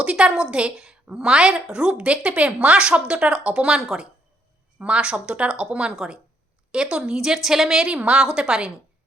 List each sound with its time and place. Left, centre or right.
0.0 s a woman's voice: right
7.9 s speech: right